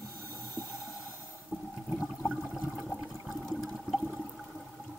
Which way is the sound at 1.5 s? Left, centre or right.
Centre.